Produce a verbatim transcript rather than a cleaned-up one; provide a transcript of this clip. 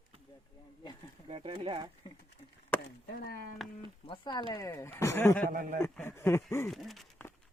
मसाले.